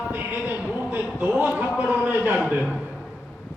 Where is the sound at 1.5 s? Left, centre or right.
Right.